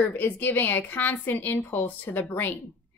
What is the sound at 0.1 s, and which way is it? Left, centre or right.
A woman's voice, left.